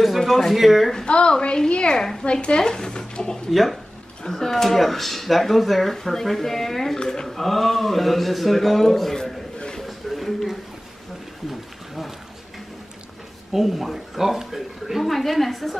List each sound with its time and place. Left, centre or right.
0.0 s a woman's voice: centre
1.0 s speech: left
3.4 s a woman's voice: centre
7.0 s speech: centre
7.2 s a woman's voice: centre
9.8 s a sound: centre
13.5 s a woman's voice: centre